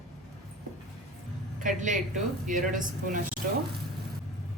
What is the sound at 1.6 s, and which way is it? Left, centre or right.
Speech, right.